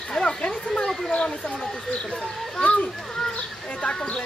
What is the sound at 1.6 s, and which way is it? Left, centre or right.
Speech, left.